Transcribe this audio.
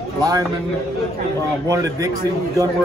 Lineman, one of the Dixie Gunworks.